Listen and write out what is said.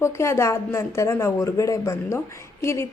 Okay, ಅದಾದ ನಂತರ ನಾವು ಹೊರಗಡೆ ಬಂದು ಈ ರೀತಿ.